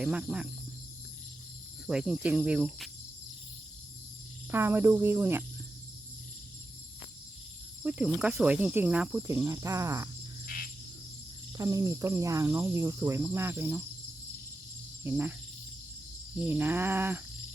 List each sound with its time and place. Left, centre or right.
0.0 s cricket: centre
1.9 s cricket: centre
4.5 s cricket: centre
7.8 s cricket: centre
10.4 s cricket: left
11.5 s cricket: centre
15.0 s cricket: centre
16.4 s cricket: centre